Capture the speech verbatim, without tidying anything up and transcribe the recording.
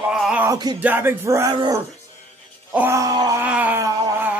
I'll keep dabbing forever! Ah!